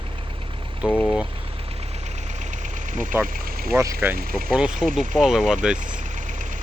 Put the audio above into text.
То ну так, важкенько. По розходу палива десь.